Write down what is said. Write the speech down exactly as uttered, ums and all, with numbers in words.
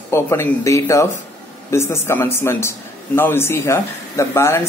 Opening date of business commencement. Now you see here the balance.